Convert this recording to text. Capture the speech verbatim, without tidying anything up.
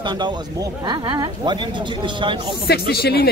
Stand out as more? Huh? Huh? Why didn't you take the shine off of another Sexy Shelina.